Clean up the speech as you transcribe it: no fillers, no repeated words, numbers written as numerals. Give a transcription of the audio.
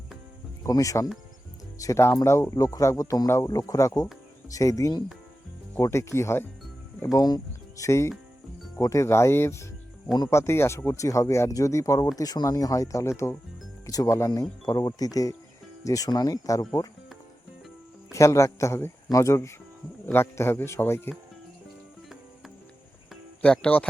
Commission, সেটা আমরাও লক্ষ্য রাখবো, তোমরাও লক্ষ্য রাখো সেই দিন কোর্টে কি হয় এবং সেই কোর্টের রায়ের অনুপাতেই আশা করছি হবে। আর যদি পরবর্তী শুনানি হয় তাহলে তো কিছু বলার নেই, পরবর্তীতে যে শুনানি তার উপর খেয়াল রাখতে হবে, নজর রাখতে হবে সবাইকে। তো একটা কথা।